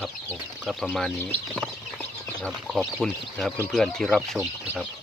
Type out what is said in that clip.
ครับผมก็ประมาณนี้ นะครับขอบคุณนะครับเพื่อนๆที่รับชมนะครับ